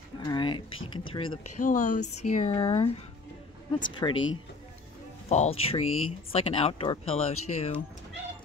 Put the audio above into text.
All right, peeking through the pillows here. That's pretty. Fall tree. It's like an outdoor pillow too.